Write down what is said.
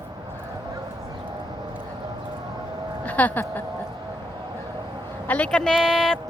Halika, Net!